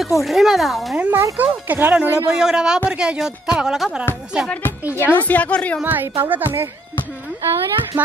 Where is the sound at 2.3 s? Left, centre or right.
Centre.